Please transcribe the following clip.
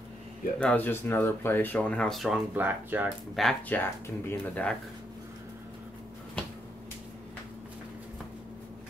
Yeah. That was just another play showing how strong Backjack can be in the deck.